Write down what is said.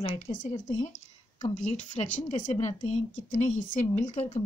Right कैसे करते हैं, कंप्लीट फ्रैक्शन कैसे बनाते हैं, कितने हिस्से मिलकर।